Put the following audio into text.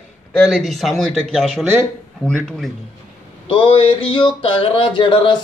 তাহলে দি সামু এটা কি আসলে হুলে টুলে নি। তো এরিও কাগরা জেডারা।